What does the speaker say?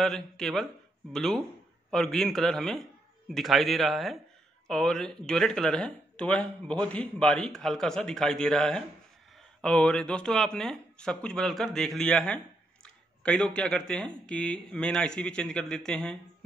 केवल ब्लू और green colour हमें दिखाई दे रहा है और जो रेड कलर है तो वह बहुत ही बारीक हल्का सा दिखाई दे रहा है। और दोस्तों आपने सब कुछ बदल कर देख लिया है। कई लोग क्या करते हैं कि मेन आईसी भी चेंज कर लेते हैं।